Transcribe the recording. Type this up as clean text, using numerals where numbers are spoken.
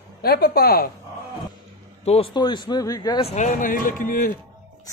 ए पापा, दोस्तों इसमें भी गैस है नहीं, लेकिन ये।